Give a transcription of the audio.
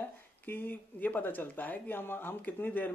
कि ये पता चलता है कि हम कितनी देर।